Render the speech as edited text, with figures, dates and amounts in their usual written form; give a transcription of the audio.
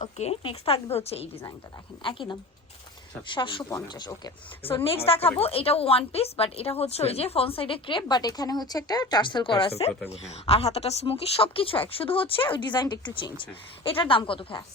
ওকে, next থাকবে হচ্ছে এই ডিজাইনটা দেখেন, একই দাম 750। ওকে, সো নেক্সট দেখাবো, এটাও one piece, but এটা হচ্ছে ওই যে ফ্রন্ট সাইডে ক্রেপ, বাট এখানে হচ্ছে একটা টার্সেল করা আছে। হ্যাঁ। আর হাতাটা স্মোকি, সবকিছু এক, শুধু হচ্ছে ওই ডিজাইনটা একটু চেঞ্জ। এটার দাম কত ভাইয়া?